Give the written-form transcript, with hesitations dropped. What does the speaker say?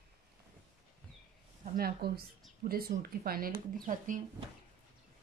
अब मैं आपको पूरे सूट की फाइनल लुक दिखाती हूँ।